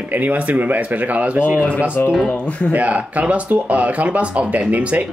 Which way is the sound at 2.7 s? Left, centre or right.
Right.